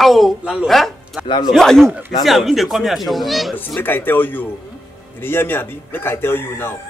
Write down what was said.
Landlord. Eh? Landlord. Who are you? You see, I'm in the come here, ashawo. See, make I tell you. You dey hear me, abi? Make I tell you now.